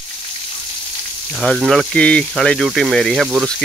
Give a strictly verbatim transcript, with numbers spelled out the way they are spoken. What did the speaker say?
आज नलकी वाली ड्यूटी मेरी है, बुरुश की।